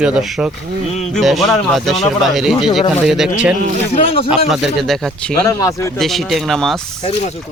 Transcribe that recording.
প্রিয় দর্শক, দেশ বা দেশের বাইরে যে যেখান থেকে দেখছেন, আপনাদেরকে দেখাচ্ছি দেশি ট্যাংরা মাছ।